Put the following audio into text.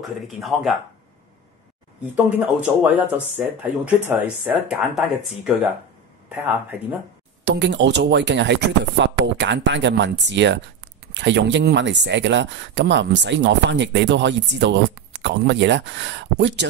佢哋嘅健康㗎。而東京奧組委咧就寫係用 Twitter 嚟寫得簡單嘅字句㗎，睇下係點啦。東京奧組委近日喺 Twitter 發布簡單嘅文字啊，係用英文嚟寫嘅啦，咁啊唔使我翻譯，你都可以知道我講乜嘢啦。We just